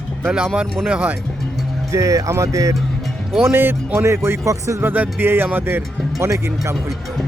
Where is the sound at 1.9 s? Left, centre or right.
Right.